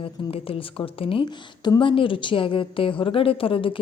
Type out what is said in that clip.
ಇವತ್ತು ನಿಮಗೆ ತಿಳಿಸ್ಕೊಡ್ತೀನಿ. ತುಂಬಾ ರುಚಿಯಾಗಿರುತ್ತೆ. ಹೊರಗಡೆ ತರೋದಕ್ಕೆ.